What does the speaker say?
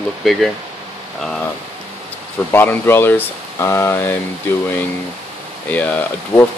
Look bigger. For bottom dwellers, I'm doing a dwarf.